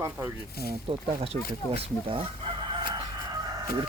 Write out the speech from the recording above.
많다 여기. 또 따가셔도 될 것 같습니다.